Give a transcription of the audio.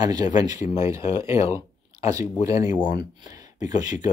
And it eventually made her ill, as it would anyone, because you go